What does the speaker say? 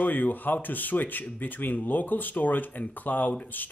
You how to switch between local storage and cloud